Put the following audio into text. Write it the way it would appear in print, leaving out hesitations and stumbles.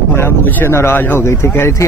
मुझसे नाराज हो गई थी, कह रही थी।